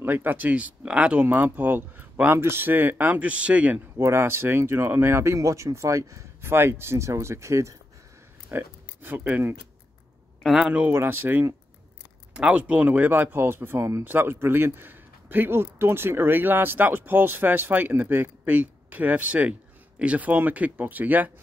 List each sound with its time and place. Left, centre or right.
0.0 s a man's voice: right
3.9 s speech: right
8.5 s speech: right
10.4 s speech: centre
10.9 s speech: right
12.4 s a man's voice: centre; by 14.0 s right
14.0 s a man's voice: right